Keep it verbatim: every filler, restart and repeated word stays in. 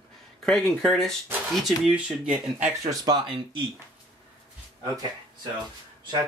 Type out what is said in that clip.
Craig and Curtis, each of you should get an extra spot in E. Okay, so.